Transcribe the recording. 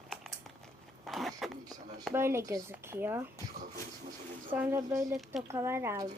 Böyle gözüküyor. Sonra böyle tokalar aldım.